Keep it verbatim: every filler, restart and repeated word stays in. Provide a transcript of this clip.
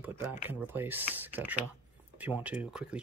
Put back and replace, et cetera. If you want to quickly.